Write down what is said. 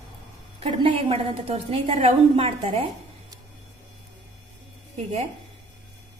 ಕಡುಬನ್ನ ಹೇಗೆ ಮಾಡೋದಂತ ತೋರಿಸ್ತೀನಿ. ಈ ಥರ ರೌಂಡ್ ಮಾಡ್ತಾರೆ ಹೀಗೆ.